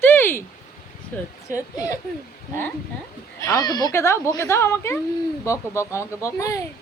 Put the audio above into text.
সত্যি সত্যি সত্যি। হ্যাঁ হ্যাঁ, আমাকে বকে দাও, বকে দাও আমাকে, বকো বকো আমাকে বকো।